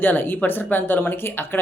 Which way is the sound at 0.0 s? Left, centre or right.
Left.